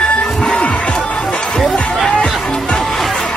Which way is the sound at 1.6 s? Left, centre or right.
Centre.